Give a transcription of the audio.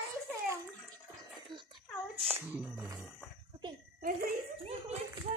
Ouch. Okay.